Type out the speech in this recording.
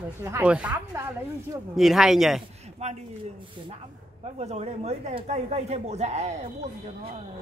Ôi. 2008 đã lấy huy chương. Nhìn hay nhỉ. Mang đi triển lãm. Vừa rồi đây mới cây thêm bộ rễ buông cho nó.